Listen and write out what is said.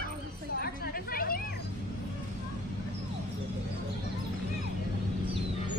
Right here.